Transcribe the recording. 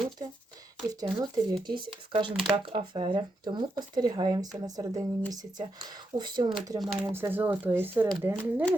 І втягнути в якісь, скажімо так, афери. Тому остерігаємося на середині місяця. У всьому тримаємося золотої середини, не.